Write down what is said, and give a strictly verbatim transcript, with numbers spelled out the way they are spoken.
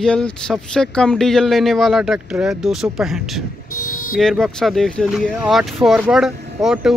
Diesel सबसे कम diesel लेने वाला ट्रैक्टर है दो सौ पैंसठ। गियर बक्सा देख लीजिए, आठ फॉरवर्ड और टू।